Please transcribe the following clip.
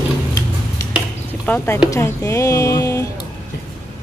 Chỉ bao tay trái thế.